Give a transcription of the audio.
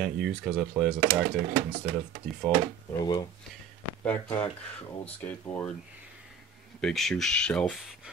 Can't use because I play as a tactic instead of default, but oh well. Backpack, old skateboard, big shoe shelf.